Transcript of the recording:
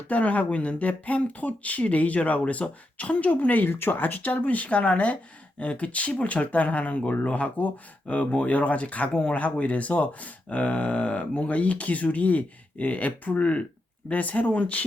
절단을 하고 있는데 femtochi 레이저라고 그래서 천조분의 1초 아주 짧은 시간 안에 그 칩을 절단하는 걸로 하고 뭐 여러 가지 가공을 하고 이래서 뭔가 이 기술이 애플의 새로운 칩.